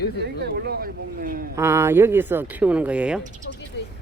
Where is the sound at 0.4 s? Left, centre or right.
Right.